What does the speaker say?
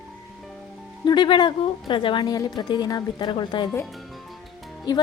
ನುಡಿಬೆಳಗು ಪ್ರಜಾವಾಣಿಯಲ್ಲಿ ಪ್ರತಿದಿನ ಬಿತ್ತರಗೊಳ್ತಾ ಇದೆ.